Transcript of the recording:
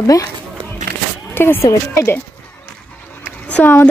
ঠিক আছে, সো আমাদের।